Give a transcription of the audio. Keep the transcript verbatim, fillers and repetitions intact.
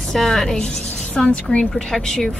A sunscreen protects you.